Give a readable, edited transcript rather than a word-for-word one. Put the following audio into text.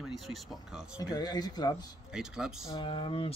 Any three spot cards for me? Okay, 8 of clubs. 8 of clubs.